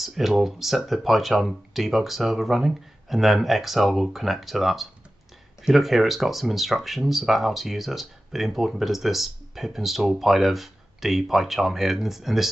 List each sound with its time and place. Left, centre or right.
0.0 s speech: centre